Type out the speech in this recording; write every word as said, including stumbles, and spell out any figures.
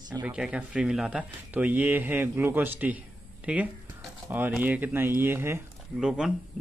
यहाँ पे क्या क्या फ्री मिला था, तो ये है ग्लूकोज टी, ठीक है, और ये कितना, ये है ग्लूकोन।